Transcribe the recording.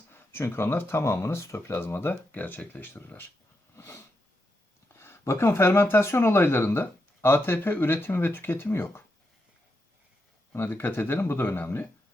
Çünkü onlar tamamını sitoplazmada gerçekleştirirler. Bakın, fermentasyon olaylarında ATP üretimi ve tüketimi yok. Buna dikkat edelim, bu da önemli.